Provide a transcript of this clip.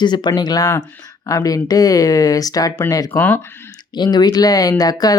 பண்ணிக்கலாம் அப்படின்ட்டு ஸ்டார்ட் பண்ணியிருக்கோம். எங்கள் வீட்டில் இந்த அக்கா.